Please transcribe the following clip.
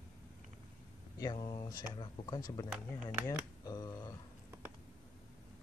Yang saya lakukan sebenarnya hanya